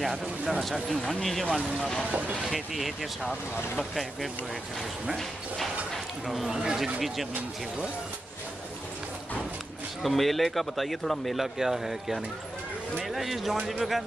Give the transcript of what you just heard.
तो दरअसल क्यों नीचे मालूम खेती हेती साफ कह के बोए थे उसमें जिनकी जमीन थी वो। तो मेले का बताइए थोड़ा, मेला क्या है क्या नहीं? मेला ये जौनजीवी का।